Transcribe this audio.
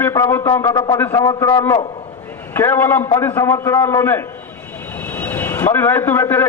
ప్రభుత్వం గత 10 సంవత్సరాల్లో, కేవలం 10 సంవత్సరాల్లోనే మరి రైతు వ్యతిరేక.